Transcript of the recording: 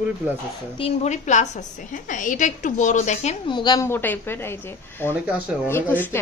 Plus আছে। 3 ভরি plus আছে। হ্যাঁ, এটা একটু বড় দেখেন, মুগাম্বো টাইপের। এই যে অনেকে আসে, অনেক।